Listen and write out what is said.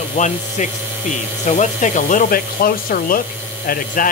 1/6 speed. So let's take a little bit closer look at exactly